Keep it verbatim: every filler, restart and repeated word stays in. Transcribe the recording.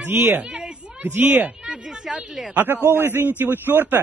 Где? Где? пятьдесят лет. А какого, извините, вы черта?